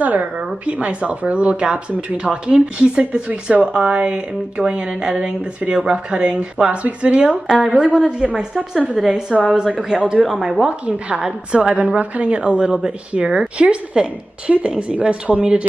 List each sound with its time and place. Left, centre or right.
0.0 s a woman's voice: right
3.7 s a woman's voice: centre
9.8 s speech: centre
10.6 s a woman's voice: centre